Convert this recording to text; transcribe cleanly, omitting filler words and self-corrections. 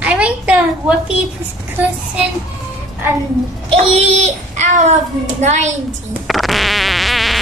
I rank the whoopee cushion an 80 out of 90.